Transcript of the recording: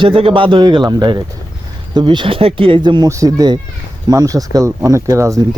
সে থেকে বাদ হয়ে গেলাম ডাইরেক্ট। তো বিষয়টা কি, এই যে মসজিদে মানুষ আজকাল অনেকে রাজনীতি।